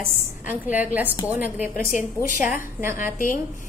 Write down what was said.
Ang clear glass po, nagrepresent po siya ng ating